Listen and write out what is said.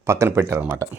పక్కన పెట్టారనమాట.